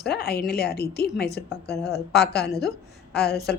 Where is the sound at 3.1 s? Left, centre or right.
Left.